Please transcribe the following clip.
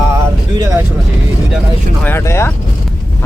আর দুইটা কালেকশন আছে, এই দুইটা কালেকশন হয় হাটায়া।